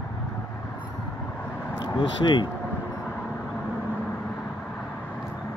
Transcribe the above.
We'll see.